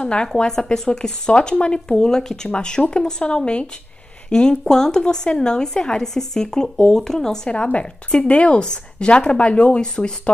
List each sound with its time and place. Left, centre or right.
0.0 s speech: left
7.4 s speech: left